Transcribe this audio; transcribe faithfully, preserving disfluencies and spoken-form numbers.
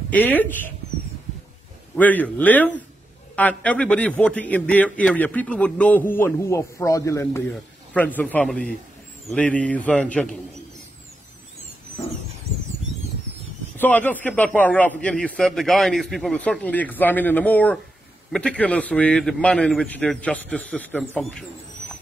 Age, where you live, and everybody voting in their area. People would know who and who are fraudulent there, friends and family, ladies and gentlemen. So I just skipped that paragraph again. He said the Guyanese people will certainly examine in a more meticulous way the manner in which their justice system functions.